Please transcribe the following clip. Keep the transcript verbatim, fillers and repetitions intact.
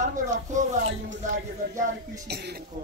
Namwe bakobanyi, muzageza ryari kwishimira ubukonde?